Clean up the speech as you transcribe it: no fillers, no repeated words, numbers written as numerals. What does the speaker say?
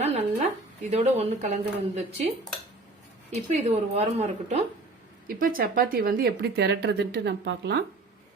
நல்லா இதோட ஒன்று கலந்து வந்துச்சு. இப்போ இது ஒரு ஓரமாக இருக்கட்டும். இப்போ சப்பாத்தி வந்து எப்படி திரட்டுறதுன்ட்டு நம்ம பார்க்கலாம்.